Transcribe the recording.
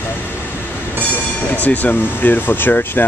You can see some beautiful church down.